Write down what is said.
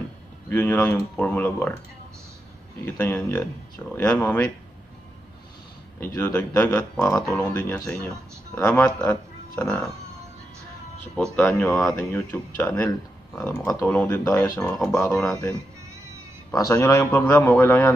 View nyo lang yung formula bar. Kikita nyo yan dyan. So, yan mga mate. Medyo dagdag at makakatulong din yan sa inyo. Salamat at sana suportahan nyo ang ating YouTube channel para makatulong din tayo sa mga kabaro natin. Pasa nyo lang yung program, okay lang yan.